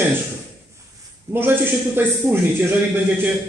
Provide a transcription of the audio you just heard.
Ciężko. Możecie się tutaj spóźnić, jeżeli będziecie